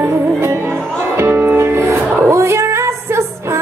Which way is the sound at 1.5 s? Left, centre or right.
Right.